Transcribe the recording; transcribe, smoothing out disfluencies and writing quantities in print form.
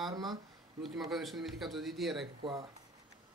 Arma. L'ultima cosa che mi sono dimenticato di dire è che qua.